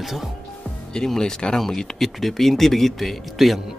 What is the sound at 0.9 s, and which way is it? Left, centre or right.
Speech, centre.